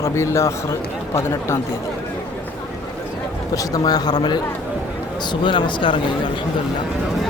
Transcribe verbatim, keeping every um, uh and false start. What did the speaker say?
റബീഉൽ ആഖിർ പതിനെട്ടാം തീയതി പരിശുദ്ധമായ ഹറമിൽ സുബ്ഹ് നമസ്കാരം കഴിഞ്ഞു. അൽഹംദുലില്ലാ.